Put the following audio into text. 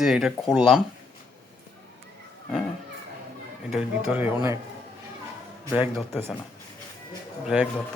এটা খুললাম, হ্যাঁ, এটার ভিতরে অনেক ব্রেক ধরতেছে না, ব্রেক ধরতে।